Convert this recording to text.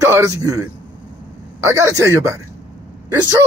God, it's good. I got to tell you about it. It's true.